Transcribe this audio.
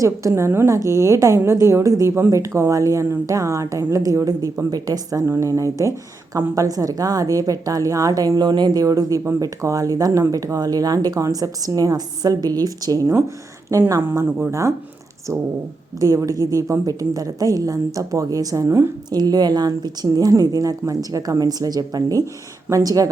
చెప్తున్నాను, నాకు ఏ టైంలో దేవుడికి దీపం పెట్టుకోవాలి అని ఉంటే ఆ టైంలో దేవుడికి దీపం పెట్టేస్తాను నేనైతే కంపల్సరిగా. అదే పెట్టాలి, ఆ టైంలోనే దేవుడికి దీపం పెట్టుకోవాలి, దండం పెట్టుకోవాలి, ఇలాంటి కాన్సెప్ట్స్ నేను అస్సలు బిలీవ్ చేయను, నేను నమ్మను కూడా. సో దేవుడికి దీపం పెట్టిన తర్వాత ఇల్లంతా పొగేశాను. ఇల్లు ఎలా అనిపించింది అనేది నాకు మంచిగా కమెంట్స్లో చెప్పండి. మంచిగా.